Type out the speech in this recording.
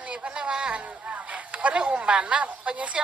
นี่เพิ่นเลยว่าอัน เพิ่นเลยอุ้มบานมา เพิ่นยังเสีย